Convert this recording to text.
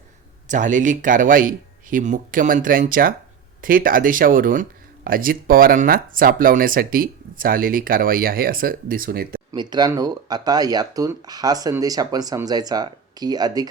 झालेली कारवाई ही मुख्यमंत्र्यांच्या थेट आदेशावरून अजित पवारांना चाप लावण्यासाठी झालेली कारवाई आहे असं दिसून येतं. मित्रांनो, आता यातून हा संदेश आपण समजायचा की अधिक.